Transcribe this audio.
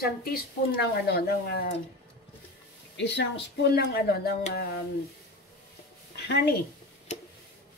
Isang teaspoon ng ano, isang spoon ng ano, ng honey.